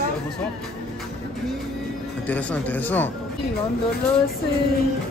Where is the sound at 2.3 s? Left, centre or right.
Centre.